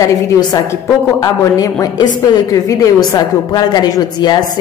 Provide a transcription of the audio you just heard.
Gade videyo sa ki poko abòne, mwen espere ke videyo sa ke w pral gade jodi a se.